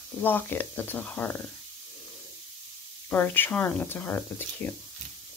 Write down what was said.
Locket, that's a heart. Or a charm, that's a heart, that's cute.